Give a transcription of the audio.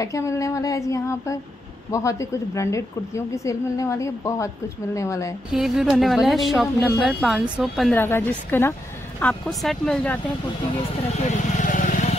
क्या क्या मिलने वाला है आज यहाँ पर? बहुत ही कुछ ब्रांडेड कुर्तियों की सेल मिलने वाली है, बहुत कुछ मिलने वाला है। ये भी रहने वाला है शॉप नंबर 515 का, जिसका ना आपको सेट मिल जाते हैं कुर्ती के इस तरह के।